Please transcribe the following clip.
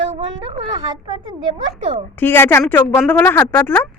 বন্ধ করে হাত পাতে দেবো তো। ঠিক আছে, আমি চোখ বন্ধ করলে হাত পাতলাম।